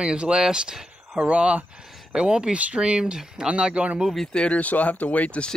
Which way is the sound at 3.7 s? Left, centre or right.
Right.